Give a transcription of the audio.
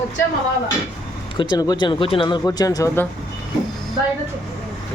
కూర్చోండి కూర్చోండి కూర్చోండి, అందరు కూర్చోండి చూద్దాం.